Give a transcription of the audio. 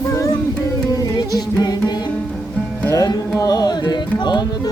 Hiç benim her male kandım.